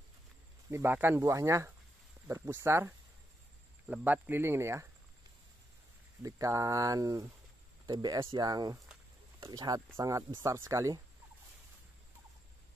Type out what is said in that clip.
Ini bahkan buahnya berpusar lebat keliling ini ya. Dengan TBS yang terlihat sangat besar sekali.